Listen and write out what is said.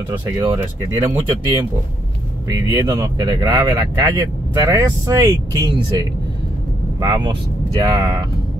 Nuestros seguidores que tienen mucho tiempo pidiéndonos que le grabe la calle 13 y 15. Vamos ya.